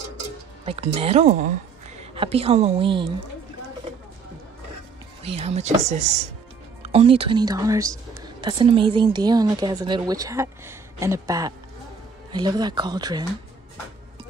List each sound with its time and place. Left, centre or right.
0.7 s speech: centre
5.2 s a woman's voice: centre